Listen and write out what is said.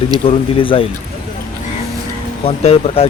खरेदी करून दिली जाईल. कोणत्याही प्रकारची.